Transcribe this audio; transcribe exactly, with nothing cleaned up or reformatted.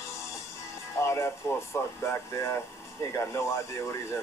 Oh, that poor fuck back there. He ain't got no idea what he's in.